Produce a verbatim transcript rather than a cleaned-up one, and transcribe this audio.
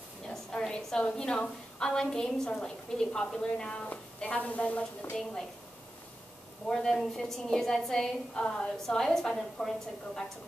Yes, all right. So, you know, online games are like really popular now. They haven't been much of a thing like more than fifteen years, I'd say. Uh, so I always find it important to go back to